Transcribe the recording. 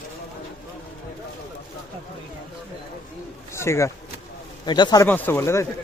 সেগার এটা 550 বলে, তাই তো?